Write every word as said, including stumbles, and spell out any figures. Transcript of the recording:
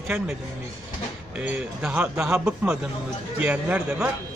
Tükenmedin mi? Ee, daha daha bıkmadın mı diyenler de var.